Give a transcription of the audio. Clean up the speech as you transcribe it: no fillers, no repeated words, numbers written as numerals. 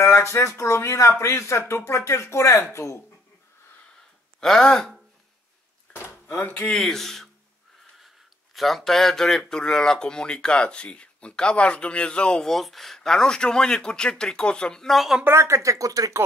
Relaxez cu lumina aprinsă, tu plătești curentul. A? Închis. Ți-am tăiat drepturile la comunicații. Mânca-v-aș Dumnezeu fost, dar nu știu mâine cu ce tricou să... Nu, îmbracă-te cu tricou.